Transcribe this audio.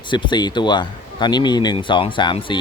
14 ตัว ตอนนี้มี 1 2 3 4